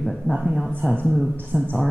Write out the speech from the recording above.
But nothing else has moved since our